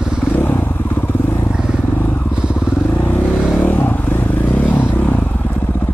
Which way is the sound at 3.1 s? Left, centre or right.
Left.